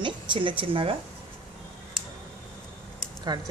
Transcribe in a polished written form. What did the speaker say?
చిన్న చిన్నగా కట్.